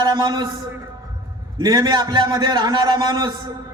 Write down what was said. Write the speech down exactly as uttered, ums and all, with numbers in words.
माणूस, नेहमी आपल्यामध्ये राहणारा माणूस.